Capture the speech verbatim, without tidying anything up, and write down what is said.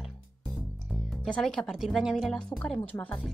Ya sabéis que a partir de añadir el azúcar es mucho más fácil.